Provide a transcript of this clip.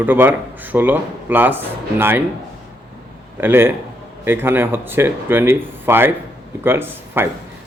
Root over 16 plus 9, তাহলে এখানে হচ্ছে 25 ইকুয়ালস 5।